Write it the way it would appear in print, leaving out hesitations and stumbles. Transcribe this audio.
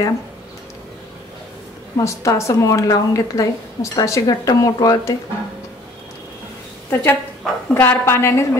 मस्त असं मोहन लावून घेतलंय, मस्त अशी घट्ट मोठ वळते. त्याच्यात गार पाण्यानेच.